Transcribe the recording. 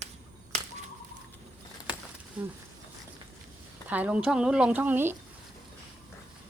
ถ่ายลงช่องนู้นลงช่องนี้